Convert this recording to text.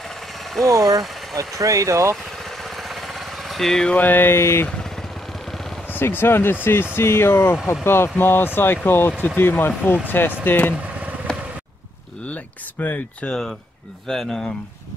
Or a trade-off to a 600cc or above motorcycle to do my full testing. Lexmoto Venom.